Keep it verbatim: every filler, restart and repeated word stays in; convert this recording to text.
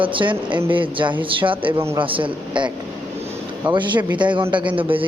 পাচ্ছেন এমভি জাহিদ সাত এবং রাসেল এক। অবশেষে বিদায় ঘন্টা কিন্তু বেজে।